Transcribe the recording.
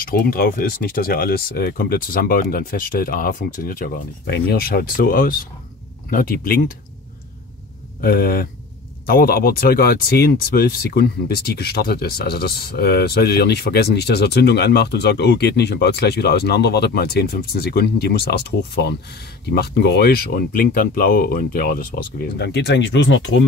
Strom drauf ist. Nicht, dass ihr alles komplett zusammenbaut und dann feststellt, aha, funktioniert ja gar nicht. Bei mir schaut es so aus. Na, die blinkt. Dauert aber circa 10, 12 Sekunden, bis die gestartet ist. Also das solltet ihr nicht vergessen. Nicht, dass ihr Zündung anmacht und sagt, oh, geht nicht und baut es gleich wieder auseinander. Wartet mal 10, 15 Sekunden, die muss erst hochfahren. Die macht ein Geräusch und blinkt dann blau und ja, das war's gewesen. Dann geht's eigentlich bloß noch drum,